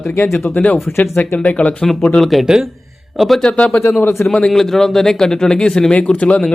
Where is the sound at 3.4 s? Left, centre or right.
Centre.